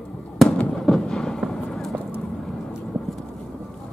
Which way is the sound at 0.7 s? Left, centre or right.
Centre.